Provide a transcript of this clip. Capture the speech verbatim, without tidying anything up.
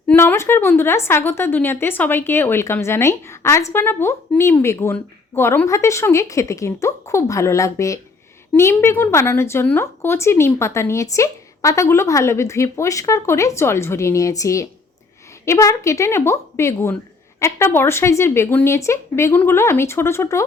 নমস্কার বন্ধুরা, স্বাগতা দুনিয়াতে সবাইকে welcome জানাই। আজ বানাবো নিম বেগুন। গরম ভাতের সঙ্গে খেতে কিন্তু খুব ভালো লাগবে। নিম বেগুন বানানোর জন্য কচি নিম পাতা নিয়েছি। পাতাগুলো ভালোভাবে ধুয়ে পরিষ্কার করে জল ঝরিয়ে নিয়েছি। এবার কেটে নেব বেগুন। একটা বড় সাইজের বেগুন নিয়েছি। বেগুনগুলো আমি ছোট ছোট।